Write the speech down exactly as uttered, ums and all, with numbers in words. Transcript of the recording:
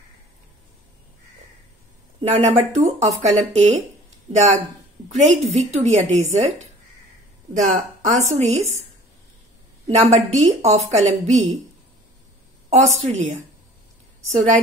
Now number two of column A, the Great Victoria Desert. The answer is number D of column B, Australia. So write.